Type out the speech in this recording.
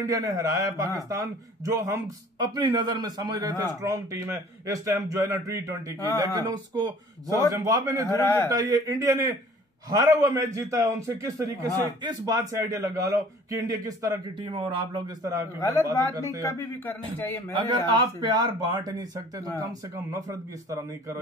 India ने हराया पाकिस्तान, जो हम अपनी नजर में समझ रहे थे स्ट्रॉन्ग टीम है इस टाइम जो है ना T20 की, लेकिन उसको जिम्बाब्वे ने धूल चटाई है, इंडिया ने हारा हुआ मैच जीता है उनसे। किस तरीके से इस बात से आइडिया लगा लो कि इंडिया किस तरह की टीम है और आप लोग इस तरह की गलत बात नहीं कभी भी करनी चाहिए। अगर आप प्यार बांट नहीं सकते तो कम से कम नफरत भी इस तरह नहीं करो।